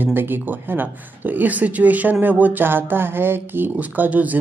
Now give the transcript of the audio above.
ज़िंदगी को, है ना। तो इस सिचुएशन में वो चाहता है कि उसका जो।